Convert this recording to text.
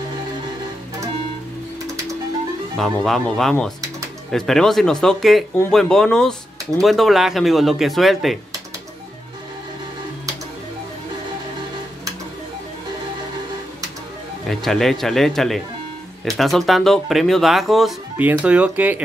Vamos, vamos, vamos. Esperemos si nos toque un buen bonus, un buen doblaje, amigos, lo que suelte. Échale, échale, échale. Está soltando premios bajos. Pienso yo que